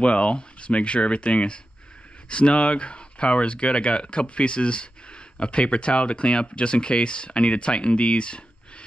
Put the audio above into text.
Well, just making sure everything is snug, power is good. I got a couple pieces of paper towel to clean up just in case I need to tighten these.